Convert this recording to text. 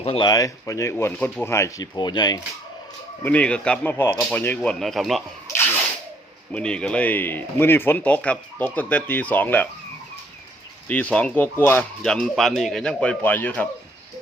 ทั้งหลายพ่อใหญ่อ้วนคนผู้ให้ขี้โพใหญ่ มื้อนี้ก็กลับมาพ้อกับพ่อใหญ่อ้วนนะครับเนาะ มื้อนี้ก็เลยมื้อนี้ฝนตกครับ ตกตั้งแต่ตี 2แล้ว ตี 2กว่าๆยันปานนี้ก็ยังปล่อยๆอยู่ครับ